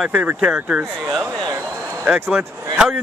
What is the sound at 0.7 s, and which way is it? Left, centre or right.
Speech, centre.